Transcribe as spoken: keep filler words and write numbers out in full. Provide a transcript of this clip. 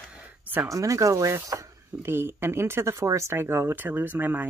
So I'm gonna go with the And Into the Forest I Go to Lose My Mind.